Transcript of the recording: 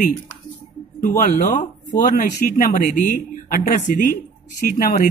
12లో 4 sheet number ఇది, address ఇది, sheet number.